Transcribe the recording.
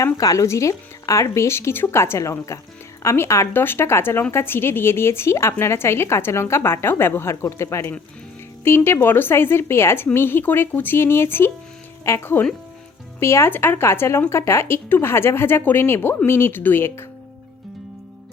কালো জিরে আর বেশ কিছু কাঁচা লঙ্কা। আমি 8-10টা কাঁচা লঙ্কা চিড়ে দিয়ে দিয়েছি, আপনারা চাইলে কাঁচা লঙ্কা বাটাও ব্যবহার করতে পারেন। 3টে বড় সাইজের পেঁয়াজ মিহি করে কুচিয়ে নিয়েছি। এখন পেঁয়াজ আর কাঁচা লঙ্কাটা একটু ভাজা ভাজা করে নেব মিনিট দুয়েক।